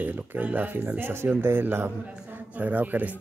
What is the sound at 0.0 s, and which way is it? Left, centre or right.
Speech, right.